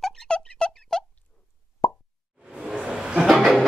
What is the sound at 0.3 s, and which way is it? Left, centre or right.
Music, centre.